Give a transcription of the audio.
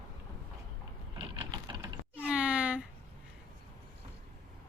হ্যাঁ।